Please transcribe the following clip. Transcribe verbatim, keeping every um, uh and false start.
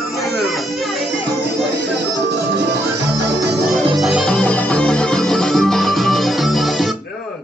Leon.